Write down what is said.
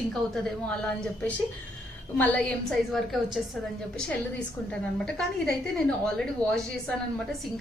Sync అవుతుందేమో అలా అని చెప్పేసి మళ్ళీ ఎం సైజ్ వరకే వచ్చేస్తుంది అని చెప్పేసి ఎల్ తీసుకుంటాను అనమాట. కానీ ఇదైతే నేను ఆల్రెడీ వాష్ చేశాను అనమాట. సింక్.